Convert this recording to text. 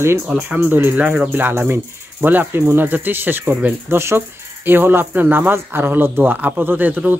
আলহামদুলিল্লাহি রাব্বিল আলামিন বলে আপনি মুনাজাতটি শেষ করবেন। দর্শক, এ হলো আপনার নামাজ আর হলো দোয়া। আপাতত এতটুকু।